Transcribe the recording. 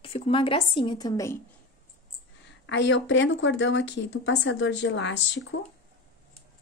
Que fica uma gracinha também. Aí, eu prendo o cordão aqui no passador de elástico.